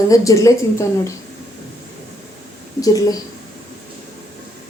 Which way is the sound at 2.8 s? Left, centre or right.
Centre.